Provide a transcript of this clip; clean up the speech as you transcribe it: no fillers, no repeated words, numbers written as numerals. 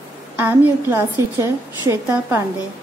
I am your class teacher Shweta Pandey.